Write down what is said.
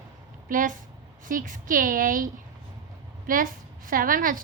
Plus 6 Ki plus 7 H.